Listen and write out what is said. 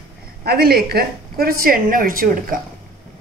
അതിലേക്ക് കുറച്ച് എണ്ണ ഒഴിച്ചു കൊടുക്കാം.